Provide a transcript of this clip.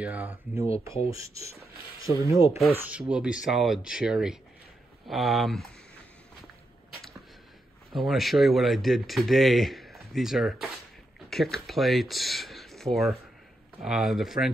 Newel posts. So the newel posts will be solid cherry. I want to show you what I did today. These are kick plates for the